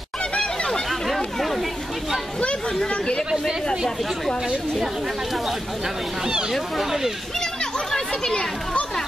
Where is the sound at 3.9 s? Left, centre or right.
Centre.